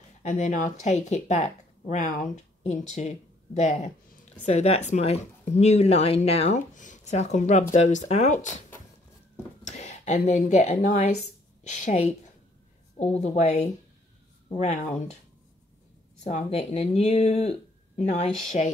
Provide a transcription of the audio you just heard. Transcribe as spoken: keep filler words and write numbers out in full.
And then I'll take it back round into there. So that's my new line now. So I can rub those out and then get a nice shape all the way round. So I'm getting a new nice shape.